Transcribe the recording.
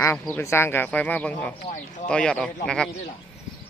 อ้าวผู้เป็นสร้างก็ค่อยมาเบิ่งเอา ต่อยอดเอานะครับ